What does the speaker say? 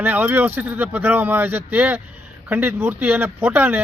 અને અવ્યવસ્થિત રીતે પધરાવવામાં આવે છે. તે ખંડિત મૂર્તિ અને ફોટાને.